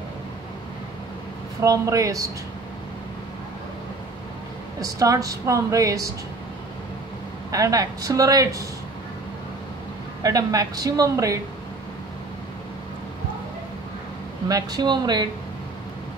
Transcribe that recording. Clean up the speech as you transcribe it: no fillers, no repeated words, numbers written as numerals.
From rest, starts from rest and accelerates at a maximum rate.